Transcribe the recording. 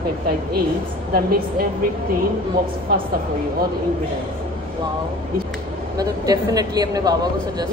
Peptide 8 that makes everything works faster for you, all the ingredients. Wow. मैं तो definitely अपने बाबा को suggest.